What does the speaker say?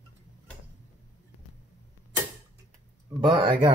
But I got